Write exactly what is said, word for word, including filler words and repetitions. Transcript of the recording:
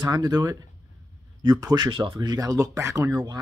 Time to do it, you push yourself because you gotta look back on your watch.